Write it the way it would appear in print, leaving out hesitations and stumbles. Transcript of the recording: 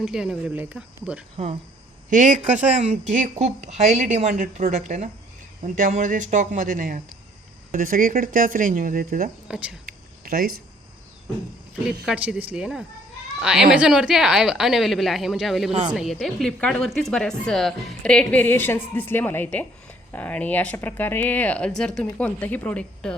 Unavailable आहे का? बरं. हां, हे कसं आहे, हे खूप highly demanded product आहे ना, आणि त्यामुळे ते स्टॉकमध्ये नाही आता. ते सगळीकडे त्याच रेंजमध्ये आहे त्याचा प्राईस. फ्लिपकार्टची दिसली आहे ना? ॲमेझॉनवरती अनअवेलेबल आहे, म्हणजे अवेलेबलच नाही आहे ते. फ्लिपकार्टवरतीच बऱ्याच रेट व्हेरिएशन्स दिसले मला इथे. आणि अशा प्रकारे जर तुम्ही कोणतंही प्रोडक्ट.